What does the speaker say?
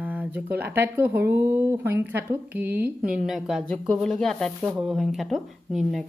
যোগ আটাইতকৈ সৰু সংখ্যাটো কি নিৰ্ণয় কৰা, যোগ কৰিবলগীয়া আটাইতকৈ সৰু সংখ্যাটো নিৰ্ণয়।